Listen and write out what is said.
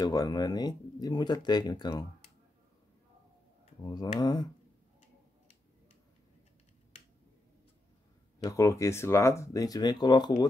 Agora não é nem de muita técnica não. Vamos lá. Já coloquei esse lado, daí a gente vem e coloca o